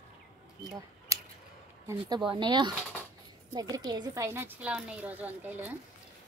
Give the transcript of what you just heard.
బా ఎంత బాగున్నాయో, దగ్గర కేజీ పైన వచ్చేలా ఉన్నాయి ఈరోజు వంకాయలు.